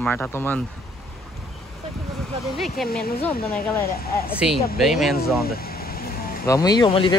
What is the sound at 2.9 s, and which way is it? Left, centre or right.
Speech, left.